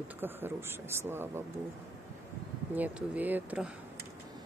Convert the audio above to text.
Погодка хорошая, слава богу. Нету ветра.